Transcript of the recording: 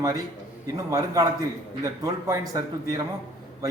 மாதிரி இன்னும் வருங்காலத்தில் இந்த 12 பாயிண்ட் சர்க்கிள் தியரமும்.